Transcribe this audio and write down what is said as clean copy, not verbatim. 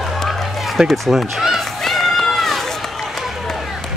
I think it's Lynch.